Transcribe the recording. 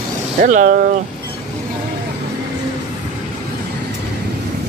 Hello.